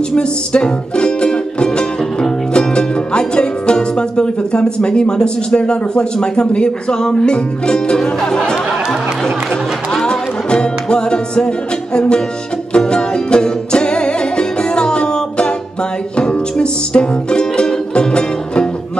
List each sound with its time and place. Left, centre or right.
0.1 s music: left
6.1 s speech: left
10.0 s music: left